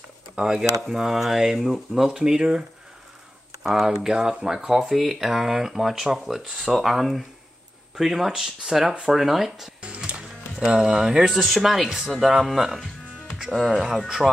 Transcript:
I got my multimeter, I've got my coffee and my chocolate. So I'm pretty much set up for the night. Here's the schematics that I'm have tried.